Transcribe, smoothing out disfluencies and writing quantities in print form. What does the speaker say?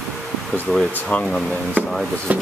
Because the way it's hung on the inside, this is